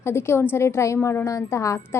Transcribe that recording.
ಅದಕ್ಕೆ ಒಂದ್ಸರಿ ಟ್ರೈ ಮಾಡೋಣ ಅಂತ ಹಾಕ್ತಾ.